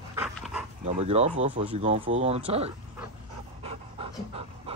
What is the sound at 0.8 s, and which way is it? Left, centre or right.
Speech, centre.